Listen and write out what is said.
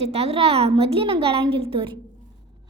ಆದ್ರೆ ಮೊದ್ಲಿನಂಗೆ ಅಳಂಗಿಲ್ಲ ತೋರಿ.